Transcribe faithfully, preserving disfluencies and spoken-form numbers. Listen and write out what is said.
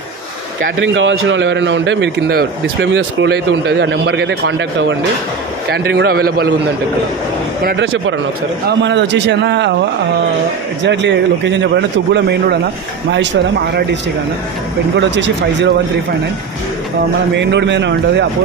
Catering కావాల్సిన వాళ్ళు ఎవరైనా ఉంటే మీరు కింద డిస్ప్లే మీద స్క్రోల్ అయితే ఉంటుంది, ఆ నెంబర్కి అయితే కాంటాక్ట్ అవ్వండి. క్యాటరింగ్ కూడా అవైలబుల్గా ఉందంటే ఇక్కడ. మన అడ్రస్ చెప్పారన్న ఒకసారి. ఆ, మనది వచ్చేసి అన్న, ఎగ్జాక్ట్లీ లొకేషన్ చెప్పాలంటే తుక్కుగూడ మెయిన్ రోడ్ అన్న, మహేశ్వరం, ఆర్ఆర్ డిస్టిక్ అన్న. పిన్ కోడ్ వచ్చేసి five zero one three five nine. మన మెయిన్ రోడ్ మీదనే ఉంటుంది. అపో.